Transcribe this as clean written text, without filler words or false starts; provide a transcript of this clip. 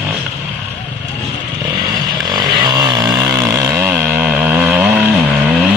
(no speech)